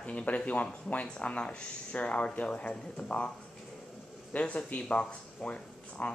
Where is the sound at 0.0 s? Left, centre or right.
Left.